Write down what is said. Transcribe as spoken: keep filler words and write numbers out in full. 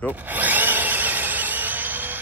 Go.